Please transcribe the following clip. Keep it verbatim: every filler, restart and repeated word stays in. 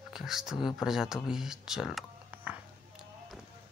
तू भी ऊपर जा, तू भी चलो।